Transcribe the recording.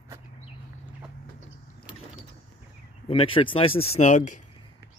We'll make sure it's nice and snug.